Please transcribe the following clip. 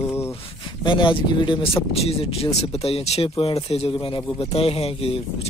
तो मैंने आज की वीडियो में सब चीज़ें डिटेल से बताई हैं। 6 पॉइंट थे जो कि मैंने आपको बताए हैं कि।